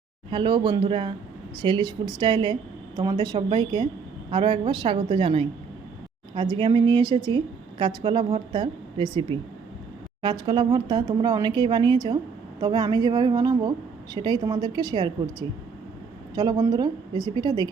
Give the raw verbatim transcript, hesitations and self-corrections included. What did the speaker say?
Hello বন্ধুরা, সেলিশ food স্টাইলে তোমাদের সবাইকে আরও একবার স্বাগত জানাই। আজকে আমি নিয়ে এসেছি কাঁচকলা ভর্তার রেসিপি। কাঁচকলা ভর্তা তোমরা অনেকেই বানিয়েছ, তবে আমি যেভাবে বানাবো সেটাই তোমাদেরকে শেয়ার করছি। চলো বন্ধুরা, রেসিপিটা দেখে।